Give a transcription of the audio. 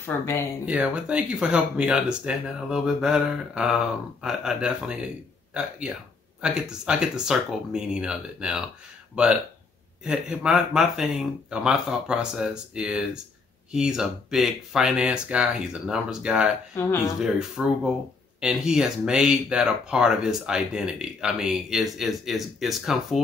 For Ben. Yeah, well, thank you for helping me understand that a little bit better. I definitely, I get the circle meaning of it now. But my thing, my thought process is he's a big finance guy. He's a numbers guy. He's very frugal, and he has made that a part of his identity. I mean, it's come full.